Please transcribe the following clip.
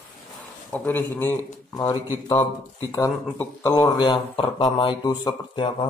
Oke, di sini mari kita buktikan untuk telur yang pertama itu seperti apa.